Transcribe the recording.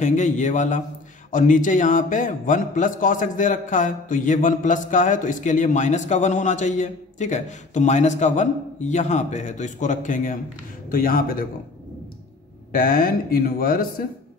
रखेंगे ये वाला, और नीचे यहाँ पे 1 plus cos x दे रखा है, तो ये 1 प्लस का है तो इसके लिए माइनस का 1 होना चाहिए, ठीक है। तो माइनस का 1 यहाँ पे है तो इसको रखेंगे हम। तो यहाँ पे देखो tan inverse।